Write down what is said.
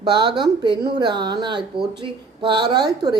பாகம் பெண்ணுற ஆனாய் போற்றி. பாராய்த்துறை.